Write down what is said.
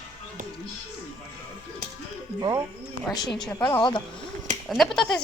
Бро, вообще нічого не поняла, ладно. Не питайте.